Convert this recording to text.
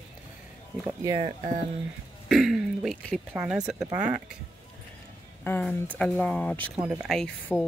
You've got your weekly planners at the back and a large kind of A4